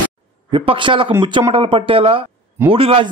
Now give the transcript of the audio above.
విపక్షాలకు ముచ్చెమటలు పట్టేలా మూడు.